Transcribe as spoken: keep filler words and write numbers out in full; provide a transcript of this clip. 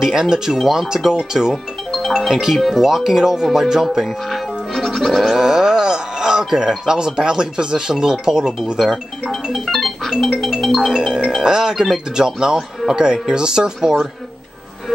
The end that you want to go to, and keep walking it over by jumping. Uh, okay, that was a badly positioned little Podoboo there. Uh, I can make the jump now. Okay, here's a surfboard.